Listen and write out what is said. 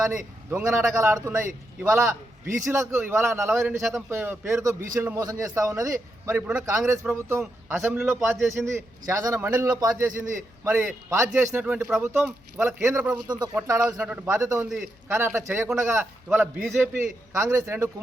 కానీ దొంగ నాటకాలు ఆడుతున్నాయి. ఇవాళ బీసీలకు ఇవాళ 42% పేరుతో బీసీలను మోసం చేస్తూ ఉన్నది. మరి ఇప్పుడున్న కాంగ్రెస్ ప్రభుత్వం అసెంబ్లీలో పాస్ చేసింది, శాసన మండలిలో పాస్ చేసింది. మరి పాస్ చేసినటువంటి ప్రభుత్వం ఇవాళ కేంద్ర ప్రభుత్వంతో కొట్లాడాల్సినటువంటి బాధ్యత ఉంది. కానీ అట్లా చేయకుండా ఇవాళ బీజేపీ కాంగ్రెస్ రెండు.